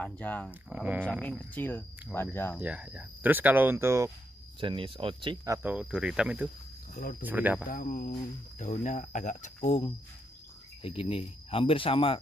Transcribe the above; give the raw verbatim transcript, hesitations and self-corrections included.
Panjang. Kalau Hmm. Musang King kecil, panjang. Ya, ya. Terus kalau untuk jenis oci atau duri hitam itu Kalau duri seperti apa? Hitam daunnya agak cekung kayak gini, hampir sama.